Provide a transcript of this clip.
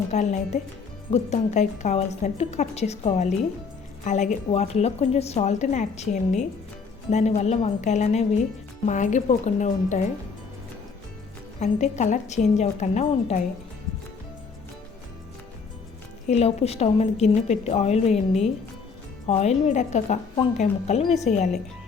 వంకాయలను అయితే గుత్తి వంకాయకి కావాల్సినట్టు కట్ చేసుకోవాలి. అలాగే వాటర్లో కొంచెం సాల్ట్ని యాడ్ చేయండి. దానివల్ల వంకాయలు అనేవి మాగిపోకుండా ఉంటాయి, అంటే కలర్ చేంజ్ అవ్వకుండా ఉంటాయి. ఈలోపు స్టవ్ మీద గిన్నె పెట్టి ఆయిల్ వేయండి. ఆయిల్ వేడెక్కక వంకాయ ముక్కలు వేసేయాలి.